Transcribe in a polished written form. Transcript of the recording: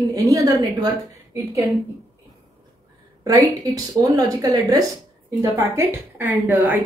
In any other network, it can write its own logical address in the packet and